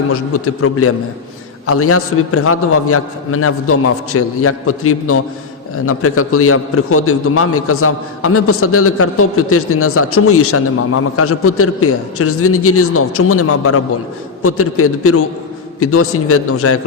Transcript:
Можуть бути проблеми. Але я собі пригадував, як мене вдома вчили, як потрібно, наприклад, коли я приходив до мами і казав, а ми посадили картоплю тиждень назад, чому її ще нема? Мама каже, потерпи, через 2 неділі знов, чому нема бараболь? Потерпи, допіру під осінь видно вже, як.